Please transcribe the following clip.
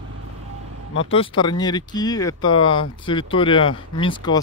На той стороне реки это территория Минского